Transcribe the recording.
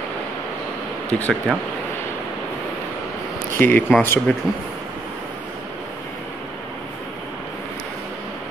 देख सकते हैं आप। ये एक मास्टर बेडरूम।